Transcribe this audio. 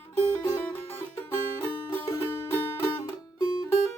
(no speech)